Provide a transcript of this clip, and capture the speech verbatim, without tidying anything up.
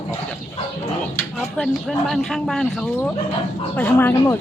เพราะเพื่อนเพื่อนบ้านข้างบ้านเขา ไปทำงานกันหมด